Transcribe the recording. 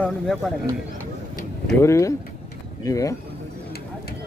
ఎవరివి? నీవే?